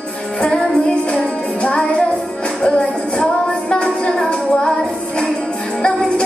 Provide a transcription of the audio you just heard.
Families can divide us. We're like the tallest mountain on the widest sea. Nothing's.